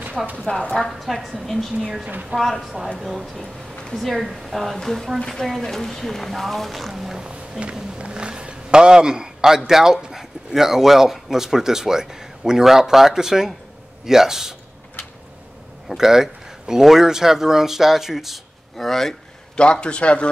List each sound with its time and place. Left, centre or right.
0.2 s speech: centre
0.5 s a man's voice: left
0.7 s speech: centre
1.7 s a man's voice: centre
2.3 s speech: centre
3.0 s a man's voice: centre
7.2 s a sound: right
9.7 s a man's voice: centre
15.9 s speech: centre
19.5 s a man's voice: centre